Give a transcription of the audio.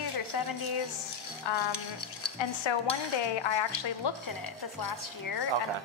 Or 70s. And so one day I actually looked in it this last year, and